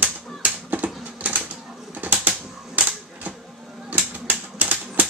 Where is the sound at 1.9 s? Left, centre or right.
Right.